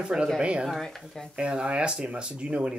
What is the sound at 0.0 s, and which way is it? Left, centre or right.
Speech, centre.